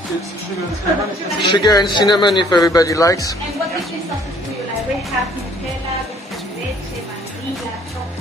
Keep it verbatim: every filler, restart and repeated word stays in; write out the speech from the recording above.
Sugar and cinnamon if everybody likes. And what dipping sauces do you like? We have Nutella, we have leche, vanilla, chocolate.